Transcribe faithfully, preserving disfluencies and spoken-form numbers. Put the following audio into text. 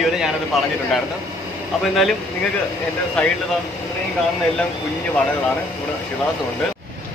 ഞാനത് പറഞ്ഞിട്ടുണ്ടായിരുന്നു. അപ്പോൾ എന്തായാലും നിങ്ങൾക്ക് എന്റെ സൈഡിൽ ഇത്രയും കാണുന്ന എല്ലാം കുഞ്ഞു വടകളാണ്. ഇവിടെ ഷിറാസുണ്ട്.